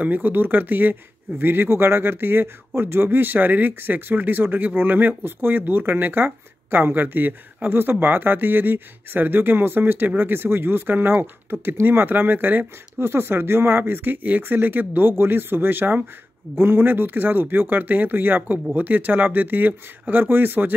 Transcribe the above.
कमी को दूर करती है, वीर्य को गाढ़ा करती है और जो भी शारीरिक सेक्सुअल डिसऑर्डर की प्रॉब्लम है उसको ये दूर करने का काम करती है। अब दोस्तों बात आती है यदि सर्दियों के मौसम में इस टेबलेट का किसी को यूज़ करना हो तो कितनी मात्रा में करें। तो दोस्तों सर्दियों में आप इसकी 1 से लेकर 2 गोली सुबह शाम गुनगुने दूध के साथ उपयोग करते हैं तो ये आपको बहुत ही अच्छा लाभ देती है। अगर कोई सोचे।